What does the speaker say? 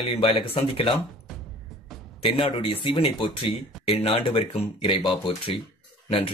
வாயிலாக சந்திக்கலாம். தென்னாடுடைய சிவனை போற்றி, என் ஆண்டவர்க்கும் இறைவா போற்றி. நன்றி.